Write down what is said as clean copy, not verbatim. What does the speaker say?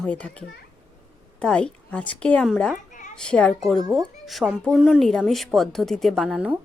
হয়ে থাকে। তাই আজকে আমরা শেয়ার করব সম্পূর্ণ নিরামিষ পদ্ধতিতে বানানো।